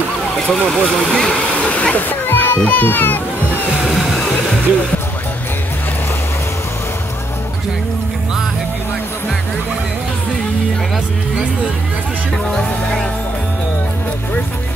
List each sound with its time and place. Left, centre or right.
0.5 s speech: centre
1.7 s waterfall: left
2.0 s splash: left
2.7 s a child's voice: left
3.8 s music: centre
12.4 s speech: centre